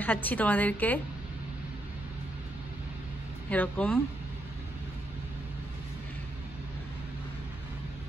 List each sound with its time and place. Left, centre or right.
0.0 s a woman's voice: centre
3.4 s speech: centre